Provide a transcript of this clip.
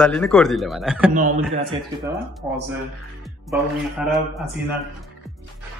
Go'zallikni ko'rdinglar mana. Undan oldin bitta narsa aytib ketaman. Hozir ballonga qarab ozgina.